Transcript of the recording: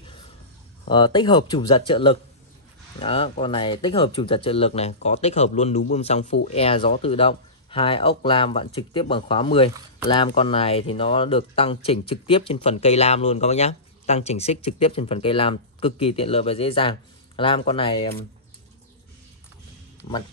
Tích hợp chụp giật trợ lực. Đó, con này tích hợp chụp giật trợ lực này, có tích hợp luôn núm bơm xăng phụ, e gió tự động, hai ốc lam vặn trực tiếp bằng khóa 10. Lam con này thì nó được tăng chỉnh trực tiếp trên phần cây lam luôn các bác nhá. Tăng chỉnh xích trực tiếp trên phần cây lam, cực kỳ tiện lợi và dễ dàng. Lam con này mặt.